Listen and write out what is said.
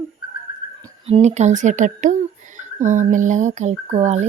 అన్నీ కలిసేటట్టు మెల్లగా కలుపుకోవాలి.